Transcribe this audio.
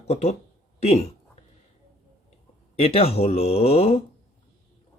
কত? 3। এটা হলো।